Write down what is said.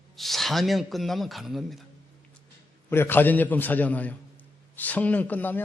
사명 끝나면 가는 겁니다. 우리가 가전제품 사잖아요. 성능 끝나면.